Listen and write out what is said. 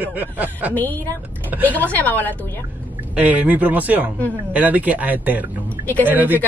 Mira. ¿Y cómo se llamaba la tuya? Mi promoción era de que Aeternum. ¿Y qué significa?